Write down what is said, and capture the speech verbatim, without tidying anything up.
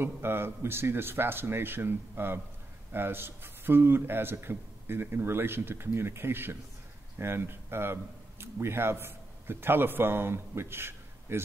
Uh, we see this fascination uh, as food as a com- in, in relation to communication. And um, we have the telephone, which is